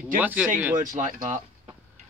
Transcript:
Don't say words like that.